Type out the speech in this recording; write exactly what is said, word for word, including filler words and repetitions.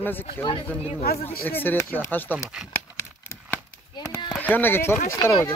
Ki o yüzden bilmiyorum. Ekseriyetle haşlama. Şu yana geç oğlum, şu tarafa geç.